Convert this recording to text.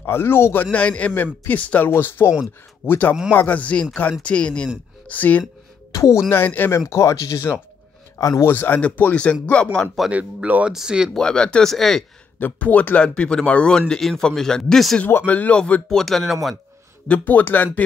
A Luger 9mm pistol was found with a magazine containing, seeing, two 9mm cartridges, you know, and the police and grab one upon it blood seed. Boy, I tell you, hey, the Portland people, they might run the information. This is what me love with Portland, you know, man. The Portland people.